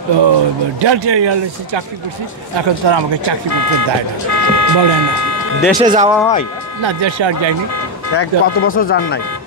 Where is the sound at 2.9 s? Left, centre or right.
Right.